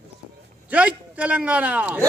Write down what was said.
Jai Telangana.